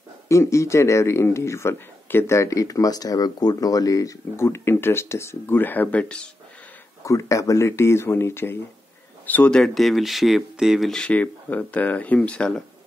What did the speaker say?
In each and every individual, that it must have a good knowledge, good interests, good habits, good abilities होनी चाहिए, so that they will shape the himself.